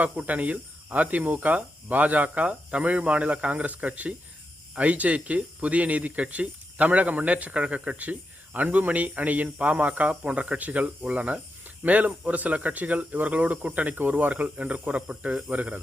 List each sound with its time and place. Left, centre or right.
0.0 s speech: right